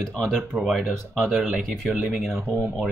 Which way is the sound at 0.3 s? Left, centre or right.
Centre.